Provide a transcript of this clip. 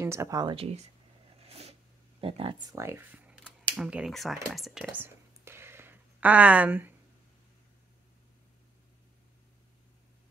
Apologies. But that's life. I'm getting Slack messages.